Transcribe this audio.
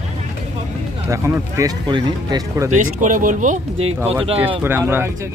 তো এখনো টেস্ট করিনি, টেস্ট করে দেখি, টেস্ট করে বলবো যে কতটা টেস্ট করে আমরা।